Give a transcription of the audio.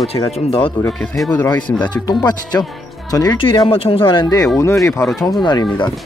제가 좀 더 노력해서 해보도록 하겠습니다. 즉 똥밭이죠? 전 일주일에 한 번 청소하는데 오늘이 바로 청소날입니다.